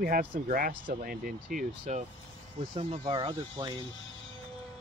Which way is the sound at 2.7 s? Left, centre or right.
Centre.